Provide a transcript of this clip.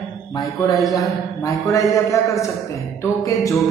Mycorrhiza है। Mycorrhiza क्या कर सकते हैं, तो कि जो